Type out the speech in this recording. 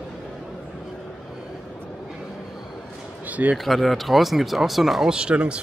Ich sehe gerade, da draußen gibt es auch so eine Ausstellungsfläche.